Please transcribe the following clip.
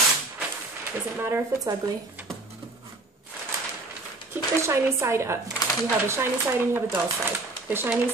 Doesn't matter if it's ugly. Keep the shiny side up. You have a shiny side and you have a dull side. The shiny